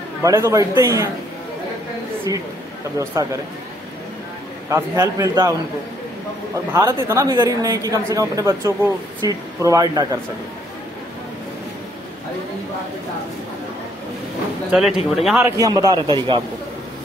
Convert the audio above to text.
बड़े तो बैठते ही हैं, सीट का व्यवस्था करें, काफ़ी हेल्प मिलता है उनको। और भारत इतना भी गरीब नहीं कि कम से कम अपने बच्चों को सीट प्रोवाइड ना कर सके। चलिए ठीक है बेटा, यहाँ रखिए, हम बता रहे हैं तरीका आपको।